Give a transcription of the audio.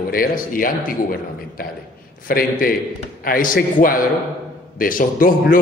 Obreras y antigubernamentales. Frente a ese cuadro de esos dos bloques.